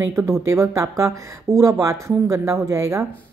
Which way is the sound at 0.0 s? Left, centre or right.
Right.